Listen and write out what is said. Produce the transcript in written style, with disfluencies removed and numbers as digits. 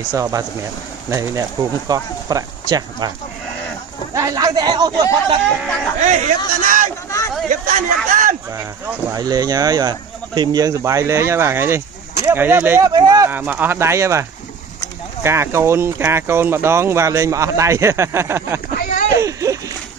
សបាទសម្រាប់នៅអ្នកភូមិកោះប្រាក់ចាស់បាទ ឡើងទៅអូទៅផុតទឹកអេរៀបទៅណារៀបទៅរៀបទៅ បាទសប្បាយលេងហើយបាទធីមយើងសប្បាយលេងហើយបាទថ្ងៃនេះលេងមកអស់ដៃហើយបាទការកូនម្ដងបាទលេងមកអស់ដៃ។